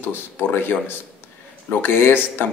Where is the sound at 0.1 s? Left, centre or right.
Left.